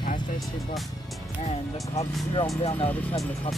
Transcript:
Past that shit, bro. And the cops, we were over there on the other side, and the cops.